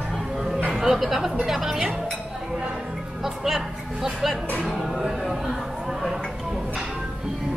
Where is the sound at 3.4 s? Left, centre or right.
Centre.